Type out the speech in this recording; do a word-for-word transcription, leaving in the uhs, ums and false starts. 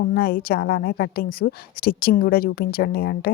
ఉన్నాయి చాలానే cuttings. Stitching కూడా చూపించండి అంటే.